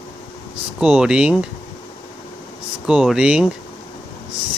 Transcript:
Scoring, scoring.